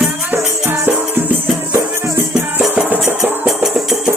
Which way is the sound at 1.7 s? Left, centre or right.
Right.